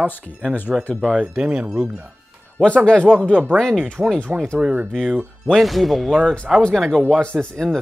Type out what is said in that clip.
And is directed by Demian Rugna. What's up, guys? Welcome to a brand new 2023 review, When Evil Lurks. I was gonna go watch this in the